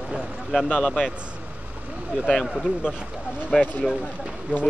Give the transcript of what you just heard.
Le-am dat la băieți. Eu tăiam cu drujba și băieții le-au.